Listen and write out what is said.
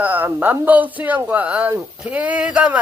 만복 수양관 기가.